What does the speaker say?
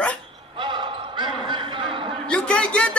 You can't get